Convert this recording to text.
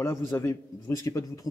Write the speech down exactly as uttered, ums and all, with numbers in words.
Là, vous avez, vous risquez pas de vous tromper.